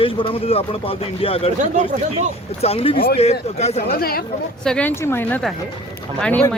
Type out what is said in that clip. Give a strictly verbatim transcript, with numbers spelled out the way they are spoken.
देशभरामध्ये जर आपण पाहतो, इंडिया आघाडीची परिस्थिती चांगली दिसते, तर काय सांगाल? सगळ्यांची मेहनत आहे आणि.